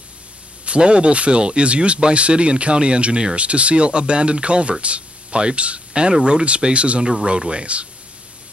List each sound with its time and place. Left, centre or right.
0.7 s speech: right